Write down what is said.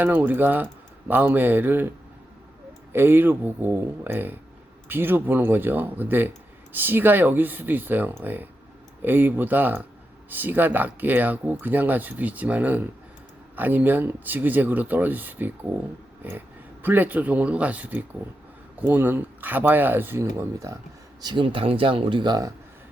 우리가 마음의 A를 A로 보고 B로 보는 거죠. 근데 C가 여길 수도 있어요. A보다 C가 낮게 하고 그냥 갈 수도 있지만은 아니면 지그재그로 떨어질 수도 있고, 플랫 조정으로 갈 수도 있고, 그거는 가봐야 알 수 있는 겁니다. 지금 당장 우리가